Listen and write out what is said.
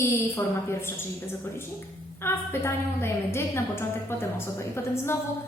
I forma pierwsza, czyli bezokolicznik. A w pytaniu dajemy did na początek, potem osobę i potem znowu.